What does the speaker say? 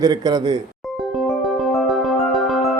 இருக்கிறது.